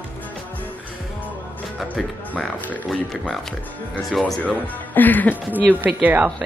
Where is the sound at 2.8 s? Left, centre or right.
Centre.